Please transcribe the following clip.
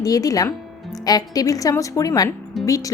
দিয়ে দিলাম 1 টেবিল চামচ পরিমাণ বিট।